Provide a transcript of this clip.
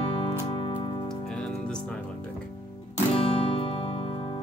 And this nylon pick.